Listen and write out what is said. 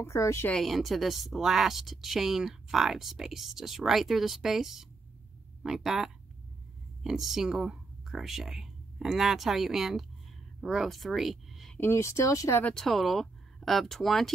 Crochet into this last chain 5 space, just right through the space like that, and single crochet. And that's how you end row 3. And you still should have a total of 20.